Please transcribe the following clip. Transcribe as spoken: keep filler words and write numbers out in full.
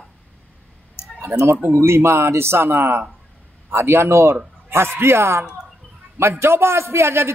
Ada nomor punggung lima di sana. Adianur Hasbian mencoba Hasbian jadi.